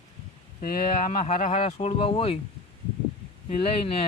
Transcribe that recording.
તે આમાં સારા સારા છોડવા હોય એ લઈને.